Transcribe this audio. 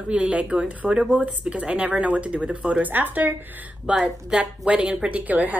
Really like going to photo booths because I never know what to do with the photos after, but that wedding in particular had